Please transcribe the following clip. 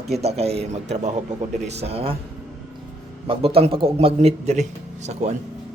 Kita kay magtrabaho pa ko diri sa magbutang pa ko og magnet diri sa kuan.